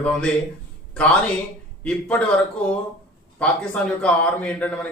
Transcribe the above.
ఉంది. కానీ ఇప్పటి వరకు పాకిస్తాన్ యొక్క ఆర్మీ ఏంటంటే మనకి.